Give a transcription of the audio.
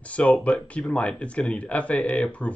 So, but keep in mind, it's going to need FAA approval.